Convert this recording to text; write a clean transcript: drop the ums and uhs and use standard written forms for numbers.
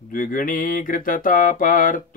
द्विगुणीकृततापार्तो।